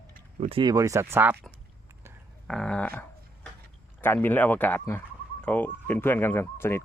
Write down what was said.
อยู่ที่บริษัทซาบ การบินและอวกาศนะเขาเป็นเพื่อนกันสนิท